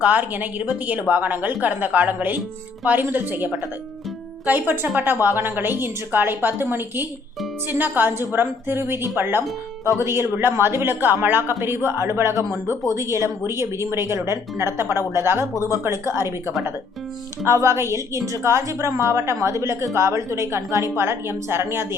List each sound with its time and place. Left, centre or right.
0.0 s a woman's voice: right
17.4 s a woman's voice: right